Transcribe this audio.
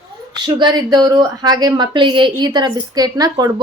Sugar ಇದ್ದವರು ಹಾಗೆ ಮಕ್ಕಳಿಗೆ ಈ ಥರ ಬಿಸ್ಕೆಟ್ನ ಕೊಡ್ಬೋದು.